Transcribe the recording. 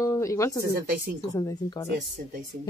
Igual 65. 65, ¿verdad? Sí, es 65.